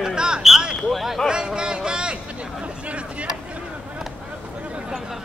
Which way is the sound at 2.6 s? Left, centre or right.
Right.